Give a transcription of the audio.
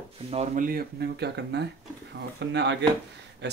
तो नॉर्मली अपने को क्या करना है, अपन ने आगे।